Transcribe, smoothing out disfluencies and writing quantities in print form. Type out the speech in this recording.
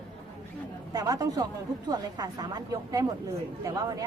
แต่ว่าตรงส่วนของทุกส่วนเลยค่ะ สามารถยกได้หมดเลย แต่ว่าวันนี้